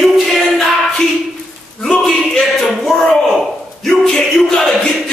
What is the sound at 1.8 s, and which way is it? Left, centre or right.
Speech, centre.